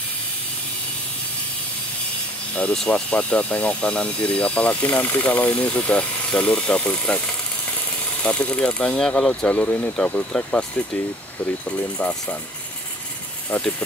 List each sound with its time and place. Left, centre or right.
2.5 s speech: centre
11.6 s speech: centre